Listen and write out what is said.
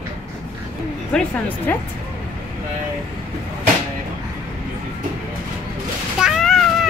Var är fönstret?